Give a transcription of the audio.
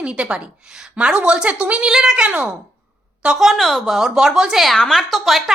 নিতে পারি। মারু বলছে তুমি নিলে না কেন? তখন ওর বর বলছে আমার তো কয়েকটা।